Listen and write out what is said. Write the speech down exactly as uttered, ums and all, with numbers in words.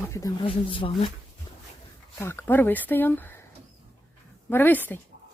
Ми підемо разом з вами. Так, барвистий он. Барвистий.